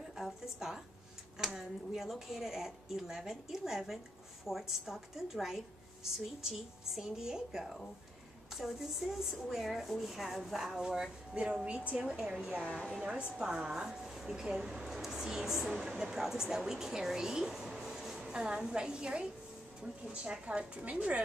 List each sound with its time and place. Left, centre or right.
1.5 s a woman's voice: centre
11.3 s a woman's voice: centre
12.0 s speech: centre
18.3 s a woman's voice: centre